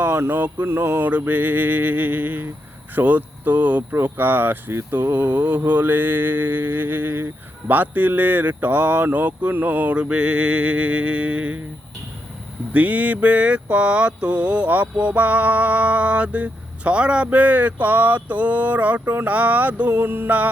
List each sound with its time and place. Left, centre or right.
0.0 s speech: right
12.7 s mantra: centre
19.9 s speech: right